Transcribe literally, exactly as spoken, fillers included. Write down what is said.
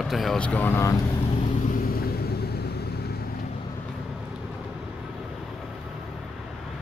What the hell's going on?